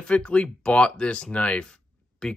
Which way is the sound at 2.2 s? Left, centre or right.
Centre.